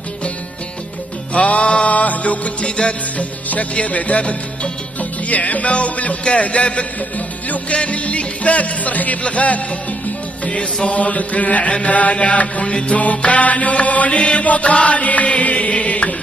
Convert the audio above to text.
لو كنتي ذات شاكية بعدابك يعمى وبالبكا هدابك، لو كان اللي كفاك صرخي بالغاك. في صولة العمالة كنت كانوا لي بطاني.